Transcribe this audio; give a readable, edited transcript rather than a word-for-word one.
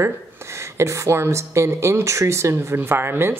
It forms in intrusive environments.